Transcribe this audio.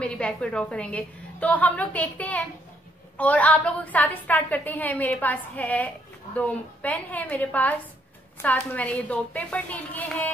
मेरी बैक पे ड्रॉ करेंगे। तो हम लोग देखते हैं और आप लोगों के साथ ही स्टार्ट करते हैं। मेरे पास है दो पेन है मेरे पास, साथ में मैंने ये दो पेपर ले लिए हैं।